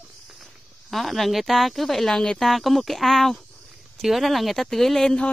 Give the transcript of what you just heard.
Đó, là người ta cứ vậy là người ta có một cái ao chứa đó là người ta tưới lên thôi.